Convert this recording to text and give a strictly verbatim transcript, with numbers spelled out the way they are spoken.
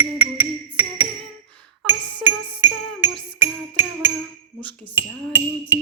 Не боїться він, ось росте морська трава, мушки сяють.